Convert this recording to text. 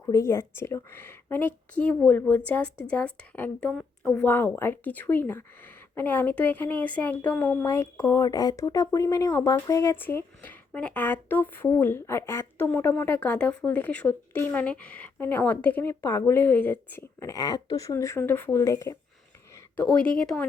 ঘুরেই যাচ্ছিলো। মানে কি বলবো, জাস্ট জাস্ট একদম ওয়াও, আর কিছুই না। মানে আমি তো এখানে এসে একদম ও মাই গড এতটা পরিমাণে অবাক হয়ে গেছি। মানে এত ফুল আর এত মোটা মোটা গাঁদা ফুল দেখে সত্যিই মানে মানে অর্ধেক আমি পাগলই হয়ে যাচ্ছি, মানে এত সুন্দর সুন্দর ফুল দেখে। তো ওইদিকে তো।